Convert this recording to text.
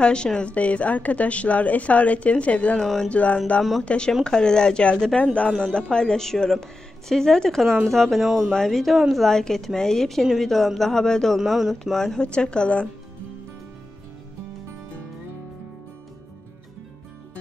Karşınızdayız. Arkadaşlar, Esaret'in sevilen oyuncularından muhteşem kareler geldi. Ben de anında paylaşıyorum. Sizler de kanalımıza abone olmayı, videomuza like etmeyi, yepyeni videolarımıza haberdar olmayı unutmayın. Hoşça kalın.